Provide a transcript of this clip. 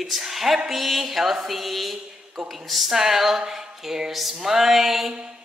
It's happy, healthy cooking style. Here's my